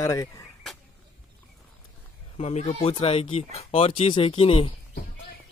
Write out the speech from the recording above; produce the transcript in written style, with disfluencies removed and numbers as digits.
रहे। मम्मी को पूछ रहा है कि और चीज है कि नहीं।